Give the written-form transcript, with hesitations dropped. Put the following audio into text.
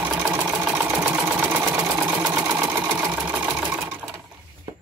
(no speech)